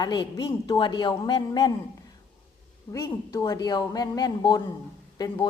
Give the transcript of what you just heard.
เลขวิ่งตัวเดียวแม่นแม่น วิ่งตัวเดียวแม่นแม่นบนเป็นบ